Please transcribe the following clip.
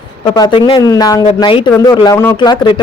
இப்போ பார்த்தீங்கன்னா நாங்கள் நைட்டு வந்து ஒரு 11 o'clock return.